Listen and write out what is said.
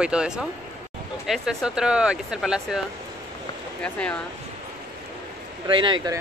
Y todo eso. Este es otro, aquí está el palacio, ¿qué se llama? Reina Victoria.